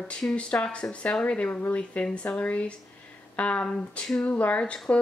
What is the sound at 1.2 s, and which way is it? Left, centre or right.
Speech, left.